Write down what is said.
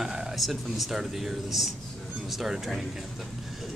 I said from the start of the year, from the start of training camp, that